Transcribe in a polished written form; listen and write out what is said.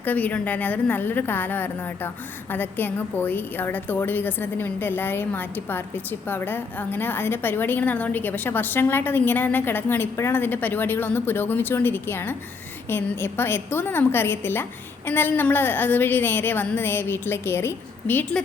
വീടുണ്ടായിരുന്നു. അതൊരു നല്ലൊരു കാലമായിരുന്നു കേട്ടോ. അതൊക്കെ അങ്ങ് പോയി. അവിടെ തോട് വികസനത്തിന് വേണ്ടിയിട്ട് എല്ലാവരെയും മാറ്റി പാർപ്പിച്ച് ഇപ്പോൾ അവിടെ അങ്ങനെ അതിന്റെ പരിപാടി ഇങ്ങനെ നടന്നുകൊണ്ടിരിക്കുക. പക്ഷേ വർഷങ്ങളായിട്ട് അതിങ്ങനെ തന്നെ കിടക്കുകയാണ്. ഇപ്പോഴാണ് അതിന്റെ പരിപാടികളൊന്ന് പുരോഗമിച്ചുകൊണ്ടിരിക്കുകയാണ്. എപ്പം എത്തുമെന്ന് നമുക്കറിയത്തില്ല. എന്നാലും നമ്മൾ അതുവഴി നേരെ വന്ന് നേരെ വീട്ടിൽ കയറി. വീട്ടിൽ.